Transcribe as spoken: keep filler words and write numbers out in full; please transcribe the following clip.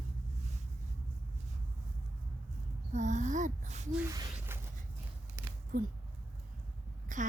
ปาด พุ่น ขา